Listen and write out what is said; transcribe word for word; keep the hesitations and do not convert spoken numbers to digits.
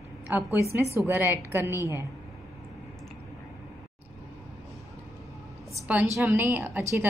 आपको इसमें sugar add करनी है। स्पंज हमने अच्छी तरह।